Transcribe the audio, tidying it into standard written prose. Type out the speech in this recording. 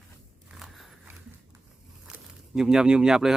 ยุบยับยุบยับเลย